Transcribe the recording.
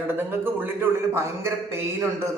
നിങ്ങൾക്ക് ഉള്ളിന്റെ ഉള്ളിൽ ഭയങ്കര പെയിൻ ഉണ്ട്.